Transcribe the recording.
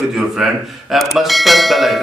With your friend and must press bell icon.